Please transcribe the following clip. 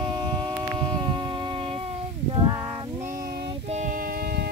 Doamne, te